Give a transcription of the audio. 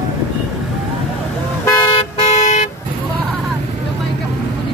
(no speech)